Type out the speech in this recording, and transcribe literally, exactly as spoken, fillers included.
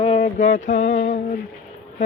গাথার।